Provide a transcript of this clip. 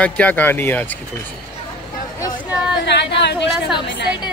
क्या कहानी है आज की थोड़ी सी? कृष्णा राधा थोड़ा सा अपसेट।